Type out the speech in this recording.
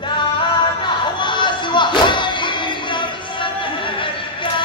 لا نهوى سوى حيدر.